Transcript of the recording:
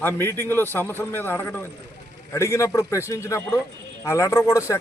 ఆ మీటింగ్లో సమస్యల మీద అడగడం, అడిగినప్పుడు ప్రశ్నించినప్పుడు ఆ లెటర్ కూడా.